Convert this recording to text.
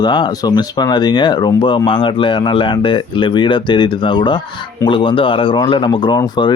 தான். So miss பண்ணாதீங்க. ரொம்ப மாங்காட்டில் யாருனா லேண்டு இல்லை வீடாக தேடிட்டு இருந்தால் கூட உங்களுக்கு வந்து அரை கிரவுண்டில் நம்ம கிரவுண்ட் ஃப்ளோர்.